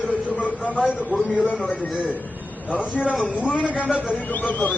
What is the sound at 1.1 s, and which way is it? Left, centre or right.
Speech, left.